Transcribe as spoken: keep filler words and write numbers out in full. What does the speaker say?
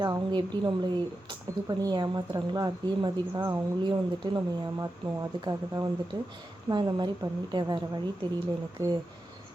அவங்க எப்படி நம்மளை இது பண்ணி ஏமாத்துறாங்களோ அதே மாதிரி தான் அவங்களையும் வந்துட்டு நம்ம ஏமாற்றணும். அதுக்காக தான் வந்துட்டு நான் இந்த மாதிரி பண்ணிட்டேன், வேறு வழி தெரியல எனக்கு.